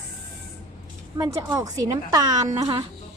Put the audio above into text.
มันจะออกสีน้ำตาลนะคะ